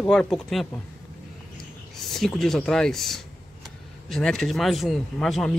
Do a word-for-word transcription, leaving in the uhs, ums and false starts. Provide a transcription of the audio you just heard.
Agora, há pouco tempo, cinco dias atrás, genética de mais um, mais um amigo.